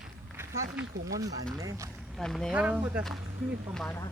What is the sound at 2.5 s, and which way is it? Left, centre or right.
Speech, centre.